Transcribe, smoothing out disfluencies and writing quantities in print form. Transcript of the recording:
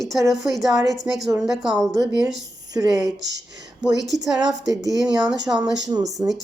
tarafı idare etmek zorunda kaldığı bir süreç. Bu iki taraf dediğim yanlış anlaşılmasın.